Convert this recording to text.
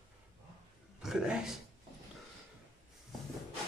Look at this.